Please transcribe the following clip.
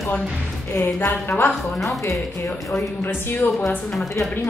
Con dar trabajo, ¿no? Que hoy un residuo pueda ser una materia prima.